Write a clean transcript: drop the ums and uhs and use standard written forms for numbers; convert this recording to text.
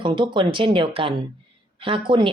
ของทุกคนเช่นเดียวกัน หากคุณ